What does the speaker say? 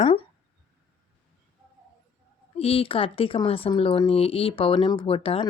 ఈ కార్తీక మాసంలోని ఈ పౌర్ణమి పూట.